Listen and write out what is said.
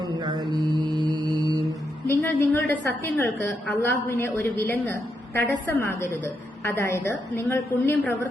عليم. നിങ്ങൾ നിങ്ങളുടെ സത്യങ്ങൾക്ക് അള്ളാഹുവിനെ ഒരു വിലങ്ങ് തടസ്സമാകരുത്. അതായത് നിങ്ങൾ പുണ്യം.